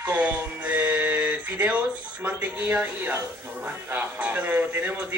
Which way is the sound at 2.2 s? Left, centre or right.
Right.